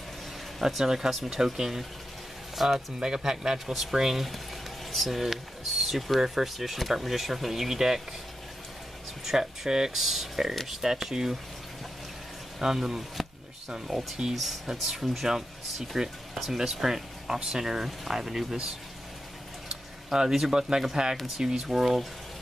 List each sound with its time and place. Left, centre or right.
0.6 s speech: centre
3.0 s speech: right
3.5 s speech: centre
9.2 s speech: centre
9.9 s speech: centre
12.5 s speech: centre
14.3 s speech: centre
14.7 s speech: centre
19.7 s speech: right